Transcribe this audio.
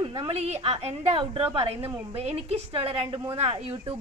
നമ്മൾ ഈ എന്റെ ഔട്ട്രോ പറയുന്ന മുമ്പ് എനിക്കിഷ്ടമുള്ള 2-3 യൂട്യൂബ്.